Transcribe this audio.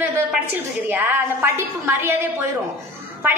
படிச்சுட்டு இருக்கிறியா? அந்த படிப்பு மரியாதையே போயிடும்.